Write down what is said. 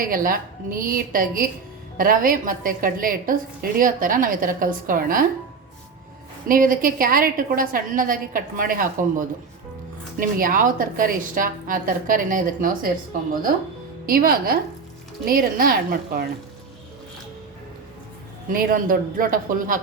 ಎಲ್ಲ ನೀಟಾಗಿ ರವೆ ಮತ್ತು ಕಡಲೆ ಹಿಟ್ಟು ಹಿಡಿಯೋ ಥರ ನಾವು ಈ ಥರ ಕಲಿಸ್ಕೊಳ್ಳೋಣ. ನೀವು ಇದಕ್ಕೆ ಕ್ಯಾರೆಟ್ ಕೂಡ ಸಣ್ಣದಾಗಿ ಕಟ್ ಮಾಡಿ ಹಾಕೊಬೋದು. ನಿಮ್ಗೆ ಯಾವ ತರಕಾರಿ ಇಷ್ಟ ಆ ತರಕಾರಿನ ಇದಕ್ಕೆ ನಾವು ಸೇರಿಸ್ಕೊಬೋದು. ಇವಾಗ ನೀರನ್ನು ಆ್ಯಡ್ ಮಾಡ್ಕೊಳ್ಳೋಣ. ನೀರೊಂದು ದೊಡ್ಡ ಲೋಟ ಫುಲ್.